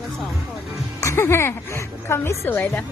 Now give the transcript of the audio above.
สองคน เขาไม่สวยนะ